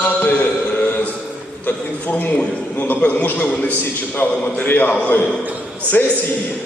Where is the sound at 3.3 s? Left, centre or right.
Left.